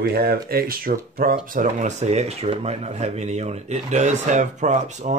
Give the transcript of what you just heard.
We have extra props. I don't want to say extra, it might not have any on it. It does have props on.